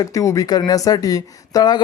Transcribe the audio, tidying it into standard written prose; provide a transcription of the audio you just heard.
शक्ती उभी करण्यासाठी तळागाळात.